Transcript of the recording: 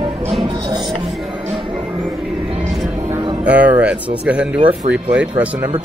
Alright, so let's go ahead and do our free play. Press the number